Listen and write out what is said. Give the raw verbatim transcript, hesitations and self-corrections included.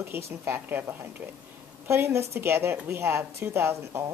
Multiplication factor of a hundred. Putting this together, we have two thousand ohms.